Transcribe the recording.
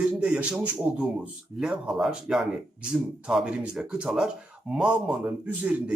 Üzerinde yaşamış olduğumuz levhalar, yani bizim tabirimizle kıtalar, magmanın üzerinde.